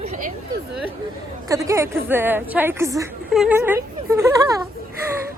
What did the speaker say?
Ev kızı. Kadıköy kızı, çay kızı.